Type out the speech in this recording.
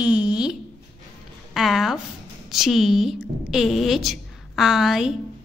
E F G H I.